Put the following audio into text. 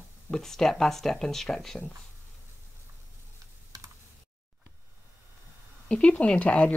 with step-by-step instructions. If you plan to add your